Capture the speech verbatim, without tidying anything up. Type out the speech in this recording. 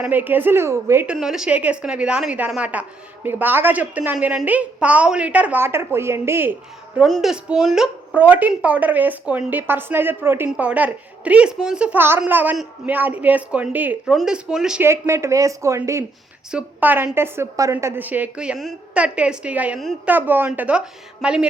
ఎనభై కేజీలు వెయిట్ ఉన్న వాళ్ళు షేక్ వేసుకునే విధానం ఇదనమాట. మీకు బాగా చెప్తున్నాను వినండి. పావు లీటర్ వాటర్ పోయండి, రెండు స్పూన్లు ప్రోటీన్ పౌడర్ వేసుకోండి, personalised protein powder, three spoons formula one అది వేసుకోండి, రెండు స్పూన్లు షేక్ మేట్ వేసుకోండి. సూపర్ అంటే సూపర్ ఉంటుంది షేక్. ఎంత టేస్టీగా ఎంత బాగుంటుందో. మళ్ళీ మీరు.